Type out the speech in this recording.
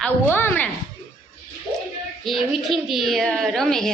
આવું હો હમણાં. એ ઉઠીને રમે છે.